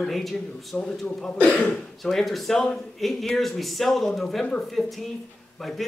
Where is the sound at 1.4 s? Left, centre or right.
Centre.